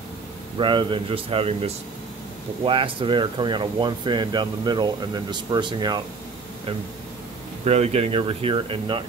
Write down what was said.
Rather than just having this blast of air coming out of one fan down the middle and then dispersing out and barely getting over here and not